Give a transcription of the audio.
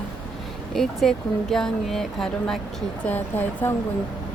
일제 군경에 가로막히자 달성군.